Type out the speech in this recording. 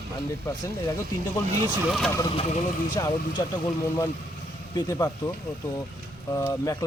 100%। এর আগেও তিনটে গোল দিয়েছিল, তারপরে দুটো গোলও দিয়েছে, আরও দু চারটে গোল মোহনবাগান পেতে পারতো। তো।